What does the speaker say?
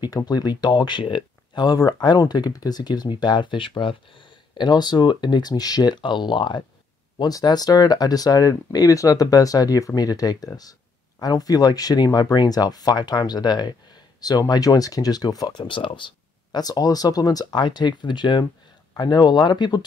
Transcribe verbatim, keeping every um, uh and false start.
Be completely dog shit. However, I don't take it because it gives me bad fish breath, and also it makes me shit a lot. Once that started, I decided maybe it's not the best idea for me to take this. I don't feel like shitting my brains out five times a day, so my joints can just go fuck themselves. That's all the supplements I take for the gym. I know a lot of people